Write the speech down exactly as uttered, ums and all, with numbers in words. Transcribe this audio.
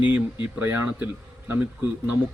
ഇനിയും ഈ പ്രയാണത്തിൽ നമുക്ക് നമുക്ക്.